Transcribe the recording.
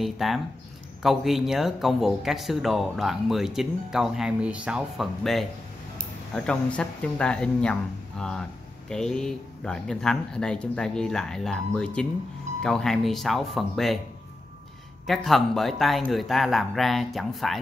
8. Câu ghi nhớ Công vụ các sứ đồ đoạn 19 câu 26 phần B. Ở trong sách chúng ta in nhầm cái đoạn Kinh Thánh, ở đây chúng ta ghi lại là 19 câu 26 phần B. Các thần bởi tay người ta làm ra chẳng phải.